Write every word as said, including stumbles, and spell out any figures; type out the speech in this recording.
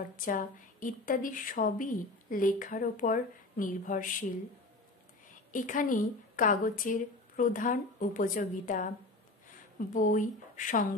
চর্চা ইত্যাদি সবই লেখার ওপর নির্ভরশীল। এখানেই কাগজের প্রধান উপযোগিতা। বই।